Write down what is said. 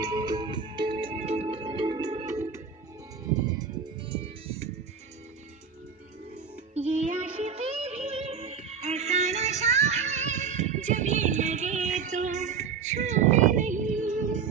ये आशिकी भी ऐसा नशा है, जब ये लगे तो छूटे नहीं।